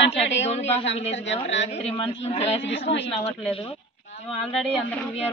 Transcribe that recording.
గోగుపాక village లో 3 months నుంచి rice distribution అవ్వట్లేదు. మేము ఆల్రెడీ అందరికి.